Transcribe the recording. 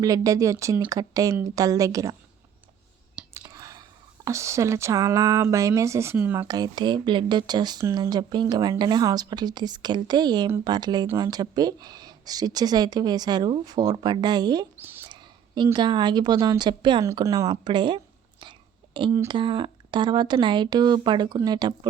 Blood అది వచ్చింది, cut అయింది తల దగ్గర. అస్సలు చాలా భయం వేసేసింది మాకైతే, బ్లడ్ వచ్చేస్తుందని చెప్పి. ఇంకా వెంటనే హాస్పిటల్కి తీసుకెళ్తే ఏం పర్లేదు అని చెప్పి స్టిచ్చెస్ అయితే వేశారు. 4 పడ్డాయి. ఇంకా ఆగిపోదాం అని చెప్పి అనుకున్నాం అప్పుడే. ఇంకా తర్వాత నైట్ పడుకునేటప్పుడు.